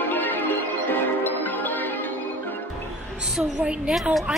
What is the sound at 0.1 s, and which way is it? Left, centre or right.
Music, left.